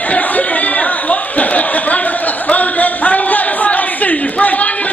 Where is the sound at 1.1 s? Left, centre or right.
Left.